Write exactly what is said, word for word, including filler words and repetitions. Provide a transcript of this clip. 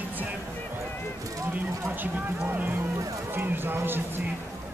Da vidimo ko će biti bolji u finiš završnici.